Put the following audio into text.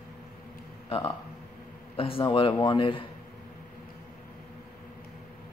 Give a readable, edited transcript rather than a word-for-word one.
That's not what I wanted.